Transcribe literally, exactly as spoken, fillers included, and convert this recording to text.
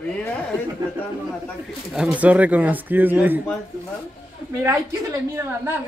Mira, está dando un ataque. I'm sorry con excuse me. Mira, ahí que se le mira la nalga.